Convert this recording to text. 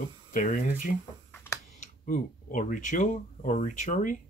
Oh, Fairy Energy. Ooh, Oricorio?